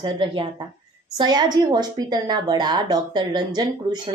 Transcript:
રહ્યા હતા. સયાજી હોસ્પિટલના વડા ડોક્ટર રંજન કૃષ્ણ.